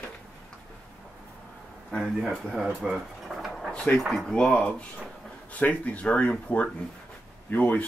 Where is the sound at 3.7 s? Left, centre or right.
Centre.